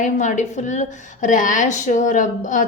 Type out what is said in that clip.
ಮಾಡಿ full rash rub.